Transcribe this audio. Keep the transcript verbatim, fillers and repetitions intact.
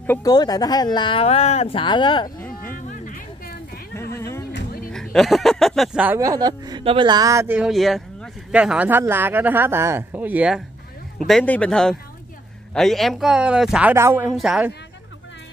Khúc cuối tại nó thấy anh la quá, anh sợ á. Nó sợ quá, nó, nó mới la chứ không gì à. Cái họ anh hết la cái nó hết à, không có gì à. Tiến đi bình thường. Ừ, em có sợ đâu, em không sợ.